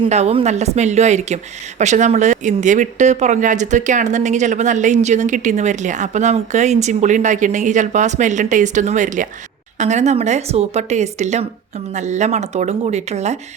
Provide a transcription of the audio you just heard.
ഉണ്ടാവും, നല്ല സ്മെല്ലും ആയിരിക്കും. പക്ഷെ നമ്മൾ ഇന്ത്യ വിട്ട് പുറം രാജ്യത്തൊക്കെ ആണെന്നുണ്ടെങ്കിൽ ചിലപ്പോൾ നല്ല ഇഞ്ചിയൊന്നും കിട്ടിയെന്ന് വരില്ല. അപ്പോൾ നമുക്ക് ഇഞ്ചിയും പുളി ഉണ്ടാക്കിയിട്ടുണ്ടെങ്കിൽ ചിലപ്പോൾ ആ സ്മെല്ലും ടേസ്റ്റൊന്നും വരില്ല. അങ്ങനെ നമ്മുടെ സൂപ്പർ ടേസ്റ്റിലും നല്ല മണത്തോടും കൂടിയിട്ടുള്ള